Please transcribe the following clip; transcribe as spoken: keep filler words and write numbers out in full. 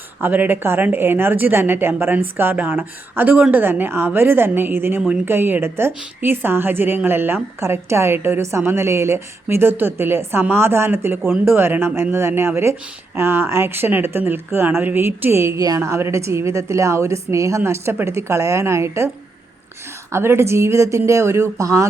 അവരുടെ current energy തന്നെ temperance കാർഡാണ്. അതുകൊണ്ട് തന്നെ അവർ തന്നെ ഇതിന് മുൻകൈയെടുത്ത് ഈ സാഹചര്യങ്ങളെല്ലാം കറക്റ്റായിട്ടൊരു സമനിലയിൽ, മിതത്വത്തിൽ, സമാധാനത്തിൽ കൊണ്ടുവരണം എന്ന് തന്നെ അവർ ആക്ഷൻ എടുത്ത് നിൽക്കുകയാണ്. അവർ വെയിറ്റ് ചെയ്യുകയാണ്. അവരുടെ ജീവിതത്തിൽ ആ ഒരു സ്നേഹം നഷ്ടപ്പെടുത്തി കളയാനായിട്ട് അവരുടെ ജീവിതത്തിന്റെ ഒരു ഭാഗം.